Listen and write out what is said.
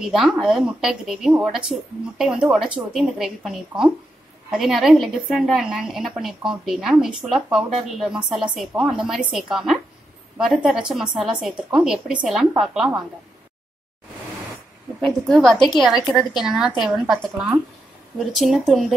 தான், அதாவது முட்டை கிரேவி. முட்டை வந்து உடச்சி ஊற்றி இந்த கிரேவி பண்ணியிருக்கோம். அதே நேரம் இதில் டிஃப்ரெண்ட்டாக என்ன பண்ணியிருக்கோம் அப்படின்னா, நம்ம யூஸ்வலாக பவுடரில் மசாலா சேர்ப்போம். அந்த மாதிரி சேர்க்காம வறுத்தரைச்ச மசாலா சேர்த்துருக்கோம். இது எப்படி செய்யலாம்னு பார்க்கலாம் வாங்க. இப்போ இதுக்கு வதக்கி அரைக்கிறதுக்கு என்னென்ன தேவைன்னு பார்த்துக்கலாம். ஒரு சின்ன துண்டு.